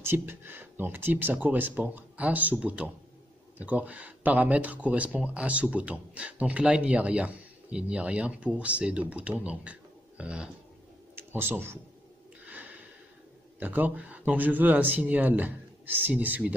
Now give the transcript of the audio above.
Type. Donc type, ça correspond à ce bouton. D'accord? Paramètre correspond à ce bouton. Donc là, il n'y a rien. Il n'y a rien pour ces deux boutons, donc on s'en fout. D'accord? Donc je veux un signal sinusoïdal.